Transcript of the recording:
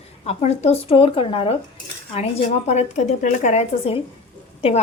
आपण तो स्टोअर करणार आहोत आणि जेव्हा परत कधी आपल्याला करायचं असेल तेव्हा.